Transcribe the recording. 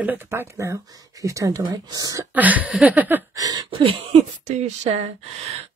Look back now if you've turned away. Please do share.